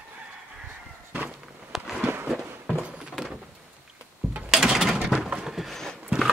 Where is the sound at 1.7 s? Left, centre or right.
Centre.